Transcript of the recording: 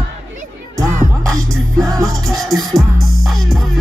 מרגיש נפלא. מרגיש נפלא.